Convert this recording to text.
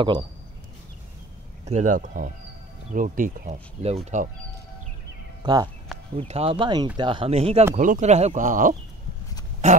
पकड़ो, केला खाओ, रोटी खाओ, ले उठाओ। का उठावा ईंटा, हम ही का घुड़क रहे का? आओ।